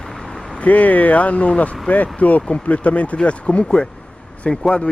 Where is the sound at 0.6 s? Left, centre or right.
Left.